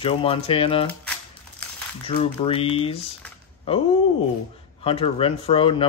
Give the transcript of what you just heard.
Joe Montana, Drew Brees. Oh, Hunter Renfrow,